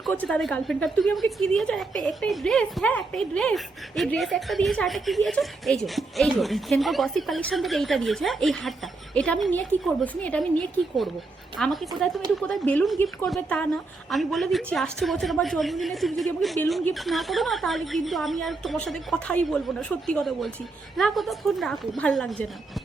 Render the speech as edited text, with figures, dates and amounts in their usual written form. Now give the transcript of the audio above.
করছে তাদের গার্লফ্রেন্ডটা। তুমি আমাকে কি দিয়েছো? একটাই ড্রেস, হ্যাঁ একটাই ড্রেস, এই ড্রেস একটা দিয়েছো, আরটা কি দিয়েছো? এই যে সেনকো গসিপ কালেকশন থেকে এইটা দিয়েছো, হ্যাঁ এই হারটা। এটা আমি নিয়ে কি করবো শুনি? এটা আমি নিয়ে কি করবো? আমাকে কোথায় তুমি একটু কোথায় বেলুন গিফট করবে তা না, আমি বলে দিচ্ছি আসছে বছর আমার জন্মদিনে তুমি যদি আমাকে বেলুন গিফট না করো না, তাহলে কিন্তু আমি আর তোমার সাথে কথাই বলবো না, সত্যি কথা বলছি। রাখো তো ফোন, রাখো, ভাল লাগছে না।